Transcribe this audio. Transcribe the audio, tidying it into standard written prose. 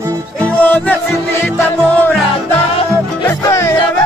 Y vos necesitas morada, estoy.